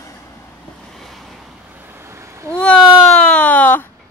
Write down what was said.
우와.